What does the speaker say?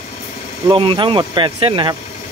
ลมทั้งหมด 8 เส้นนะครับ